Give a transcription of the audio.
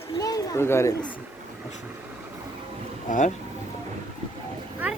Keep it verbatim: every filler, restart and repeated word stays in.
তোর গাড়ি আছে। আর? আর।